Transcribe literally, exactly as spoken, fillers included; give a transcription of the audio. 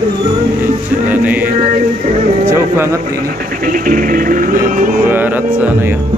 Ini jalannya jauh banget ini. Ini barat sana ya.